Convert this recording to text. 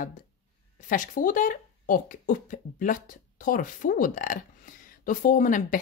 Färskfoder och uppblött torrfoder. Då får man en bättre.